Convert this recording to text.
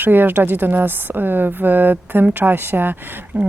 Przyjeżdżać do nas w tym czasie.